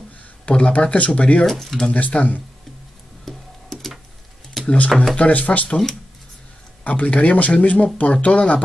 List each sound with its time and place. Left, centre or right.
0.5 s speech: left
1.4 s speech: centre
1.9 s speech: left
3.3 s music: centre
4.6 s speech: left
6.8 s speech: left